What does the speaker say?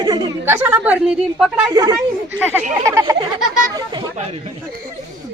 कशाला भरणी देईन, पकडायचं नाही.